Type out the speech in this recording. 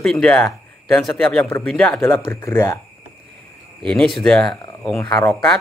Pindah, dan setiap yang berpindah adalah bergerak. Ini sudah harokat.